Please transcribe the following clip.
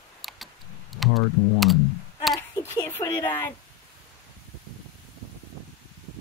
Part 1. I can't put it on.